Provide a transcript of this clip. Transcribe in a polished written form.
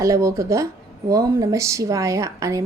అలవోకగా ఓం నమ శివాయ అనే.